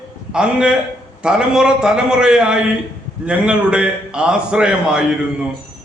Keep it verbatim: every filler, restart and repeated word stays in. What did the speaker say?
അങ്ങ് തലമുറ തലമുറയായി ഞങ്ങളുടെ ആശ്രയമായിരുന്നു.